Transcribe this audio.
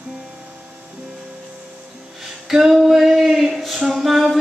Go away from my